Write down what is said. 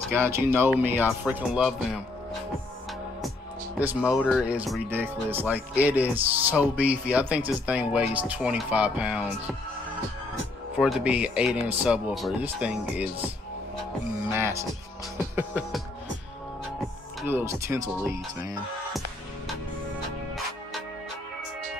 Guys, you know me, I freaking love them. This motor is ridiculous. Like, it is so beefy. I think this thing weighs 25 pounds. For it to be 8-inch subwoofer, this thing is massive. Look at those tinsel leads, man.